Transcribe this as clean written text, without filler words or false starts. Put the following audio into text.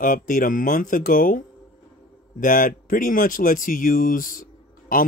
update a month ago that pretty much lets you use